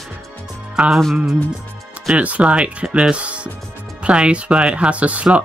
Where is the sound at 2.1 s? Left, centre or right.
Right.